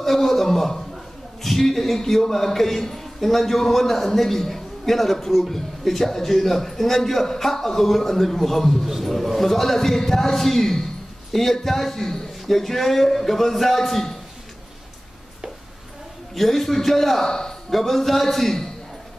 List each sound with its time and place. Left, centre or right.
0.0 s a sound: centre
2.2 s a man's voice: centre
16.3 s a man's voice: centre
17.3 s speech: centre
17.6 s a man's voice: centre